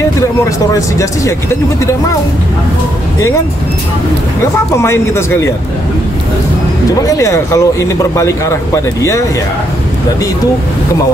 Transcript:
Dia tidak mau restorasi justice, ya kita juga tidak mau, ya kan? Nggak apa-apa main kita sekalian. Cuma kan ya kalau ini berbalik arah kepada dia, ya berarti itu kemauan.